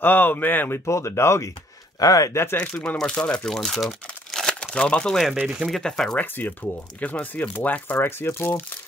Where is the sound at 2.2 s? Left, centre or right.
Left.